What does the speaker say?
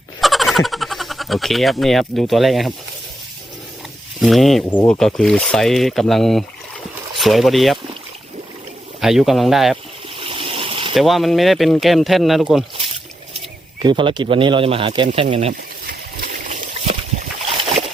โอเคครับนี่ครับดูตัวแรกนะครับ นี่โอ้โหก็คือไซส์กำลัง สวยพอดีครับ อายุกำลังได้ครับ แต่ว่ามันไม่ได้เป็นแก้มแท่นนะทุกคน คือภารกิจวันนี้เราจะมาหาแก้มแท่นกันนะครับ